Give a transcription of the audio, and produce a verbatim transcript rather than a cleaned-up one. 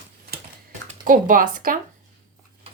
Ковбаска.